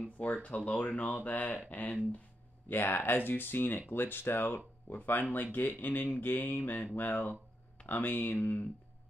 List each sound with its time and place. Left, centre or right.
0.3 s speech: left
2.7 s speech: left
4.8 s speech: left